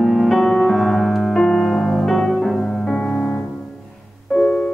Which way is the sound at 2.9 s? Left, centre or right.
Left.